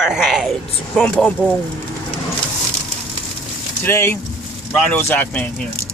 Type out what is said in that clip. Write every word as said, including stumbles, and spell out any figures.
Heads. Boom, boom, boom. Today, Rondo Zachman here.